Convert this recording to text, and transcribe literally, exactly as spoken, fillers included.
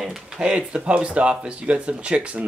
Hey, it's the post office. You got some chicks in the